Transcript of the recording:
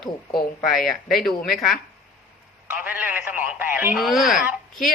ถูกโกงไปอ่ะ ได้ดูไหมคะ ก็เส้นเรื่องในสมองแตก เออเครียด